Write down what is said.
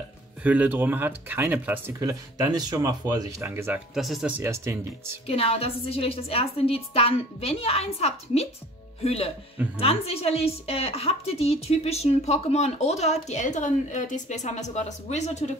Hülle drum hat, keine Plastikhülle, dann ist schon mal Vorsicht angesagt. Das ist das erste Indiz. Genau, das ist sicherlich das erste Indiz. Dann, wenn ihr eins habt mit Hülle, dann sicherlich habt ihr die typischen Pokémon oder die älteren Displays haben ja sogar das Wizard to the